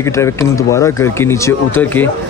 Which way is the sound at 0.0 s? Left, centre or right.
Centre.